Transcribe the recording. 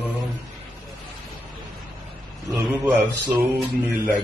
Some people have sold me like.